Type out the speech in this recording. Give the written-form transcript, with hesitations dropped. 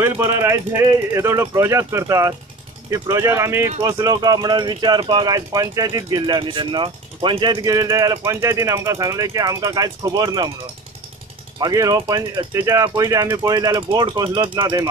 पयर परार आयज हे येदो व्हडलो प्रोजेक्ट करतात, ती प्रोजेक्ट आमी कसलो काय म्हणून विचारपाक आयज पंचायतीत गेल्ले आमी. तेन्ना पंचायत गेल्ले जाल्यार पंचायतीन आमकां सांगलें की आमकां कांयच खबर ना म्हणून. मागीर हो तेच्या पयलीं आमी पळयलें जाल्यार बोर्ड कसलोच ना थंय.